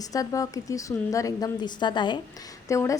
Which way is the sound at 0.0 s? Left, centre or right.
Centre.